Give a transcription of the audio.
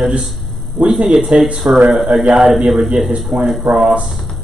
Just what do you think it takes for a guy to be able to get his point across?